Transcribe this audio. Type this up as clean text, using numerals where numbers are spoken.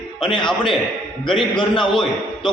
અને આપણે ગરીબ ઘરના હોય તો.